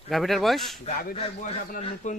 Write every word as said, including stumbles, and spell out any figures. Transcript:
গাভীটার বয়স? গাভীটার বয়স আপনার নতুন।